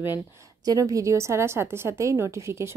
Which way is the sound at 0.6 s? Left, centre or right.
Right.